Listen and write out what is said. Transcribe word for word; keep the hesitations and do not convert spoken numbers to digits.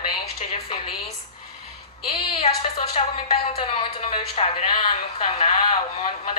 Bem, esteja feliz. E as pessoas estavam me perguntando muito no meu Instagram, no canal, mandaram.